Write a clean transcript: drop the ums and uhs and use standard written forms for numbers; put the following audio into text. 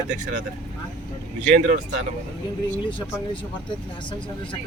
ಅಧ್ಯಕ್ಷರಾದರೆ ವಿಜೇಂದ್ರ ಅವ್ರ ಸ್ಥಾನಮಾನ. ಇಂಗ್ಲೀಷ್ ಪಂಗ್ಲೀಷ್ ಬರ್ತೈತಿ.